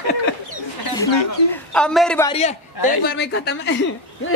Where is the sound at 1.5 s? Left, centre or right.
Centre.